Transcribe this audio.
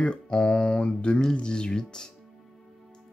En 2018.